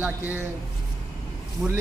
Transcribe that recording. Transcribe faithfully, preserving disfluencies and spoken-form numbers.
के मुरली।